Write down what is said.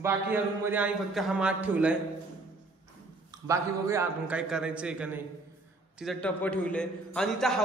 बाकी या रूम मध्ये आम्ही फक्त हा माठ ठेवलाय. बाकी बघूया अजून काय करायचंय का नाही. तिथं टप ठेवलंय आणि इथं.